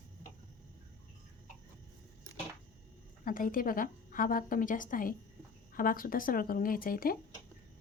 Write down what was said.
आता इथे बघा हा भाग कमी जास्त आहे, हा भागसुद्धा सरळ करून घ्यायचा इथे.